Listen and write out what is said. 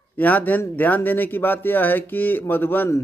यहाँ ध्यान देने की बात यह है कि मधुबन।